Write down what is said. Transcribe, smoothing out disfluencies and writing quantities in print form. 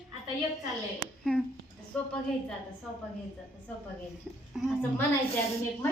आता एक चाललंय. आता सोपा घ्यायचा, आता सोपा घ्यायचा, आता सोपा घ्यायचा असं म्हणायचे अजून एक.